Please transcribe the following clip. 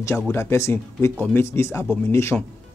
Jaguda person wey commit this abomination.